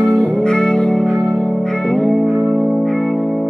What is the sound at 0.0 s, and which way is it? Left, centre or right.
Music, centre.